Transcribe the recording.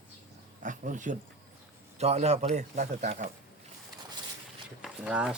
อ่ะเบิ่งชุด เจาะเลยครับพอลี่ลาสตาร์ครับ ลา